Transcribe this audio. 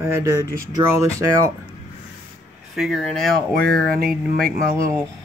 I had to just draw this out, figuring out where I need to make my little